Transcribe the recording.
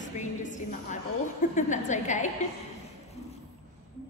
Screen just in the eyeball. That's okay.